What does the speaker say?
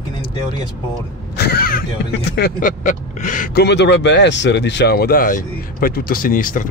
In teoria sport. In teoria. Come dovrebbe essere, diciamo, dai. Sì. Poi tutto a sinistra.